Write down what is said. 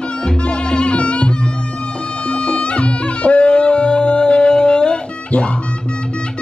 Ya.